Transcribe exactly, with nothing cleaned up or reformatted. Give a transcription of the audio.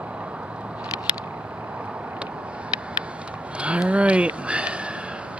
All right.